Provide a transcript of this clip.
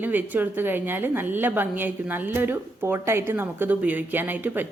വെച്ച് കൊടുത്തു കഴിഞ്ഞാൽ നല്ല ഭംഗിയായിരിക്കും. നല്ലൊരു പോട്ടായിട്ട് നമുക്കിത് ഉപയോഗിക്കാനായിട്ട് പറ്റും.